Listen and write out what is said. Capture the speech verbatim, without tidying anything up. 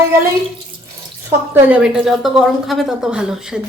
গেলেই শক্ত হয়ে যাবে এটা, যত গরম খাবে তত ভালো সেদ্ধ।